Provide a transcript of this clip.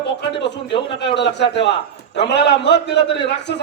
बोकांडी बसून घेऊ नका, एवढं लक्षात ठेवा. कमळाला मत दिलं तरी राक्षस.